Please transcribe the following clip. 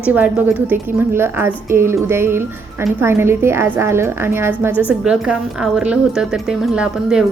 वाट बघत होते की म्हणलं आज येईल, उद्या येईल आणि फायनली ते आज आलं. आणि आज माझं सगळं काम आवरलं होतं, तर ते म्हणलं आपण.